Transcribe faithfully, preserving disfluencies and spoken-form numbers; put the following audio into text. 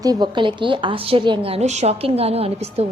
ప్రతి ఒక్కరికి ఆశ్చర్యంగాను షాకింగ్ గాను అనిపిస్తూ.